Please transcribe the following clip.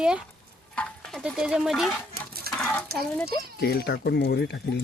आता त्याच्यामध्ये काय म्हणत? तेल टाकून मोहरी टाकली.